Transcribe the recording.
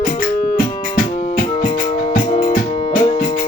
(no speech)